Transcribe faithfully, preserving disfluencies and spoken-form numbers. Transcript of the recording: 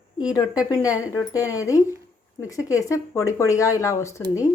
ఈ రొట్టె పిండి రొట్టె అనేది మిక్సీకి వేస్తే పొడి పొడిగా ఇలా వస్తుంది.